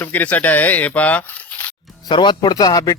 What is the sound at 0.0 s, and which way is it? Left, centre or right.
Speech, left.